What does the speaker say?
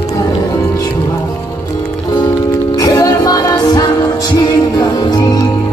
나는 좋아. 그 얼마나 사무친 건지.